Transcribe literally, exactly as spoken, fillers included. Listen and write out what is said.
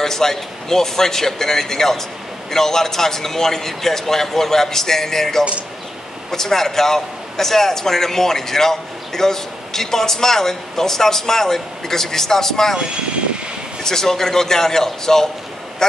It's like more friendship than anything else. You know, a lot of times in the morning, you pass by on Broadway, I'd be standing there and go, "What's the matter, pal?" I said, ah, it's one of them mornings, you know? He goes, "Keep on smiling. Don't stop smiling, because if you stop smiling, it's just all gonna go downhill." So.